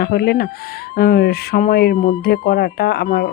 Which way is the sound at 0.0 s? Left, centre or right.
Left.